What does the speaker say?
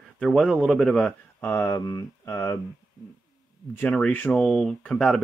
There was a little bit of a generational compatibility.